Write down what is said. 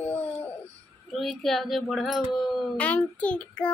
रूही के आगे बढ़ाओ।